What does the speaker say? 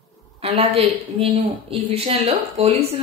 అలాగే నేను ఈ విషయంలో పోలీసులు.